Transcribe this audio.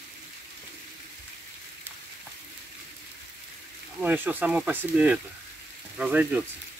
Оно еще само по себе это разойдется.